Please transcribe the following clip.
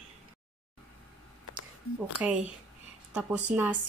Okay. Tapos na.